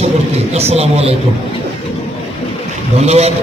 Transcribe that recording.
করতে। আসসালামু আলাইকুম। ধন্যবাদ।